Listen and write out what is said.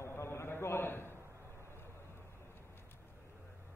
Agora.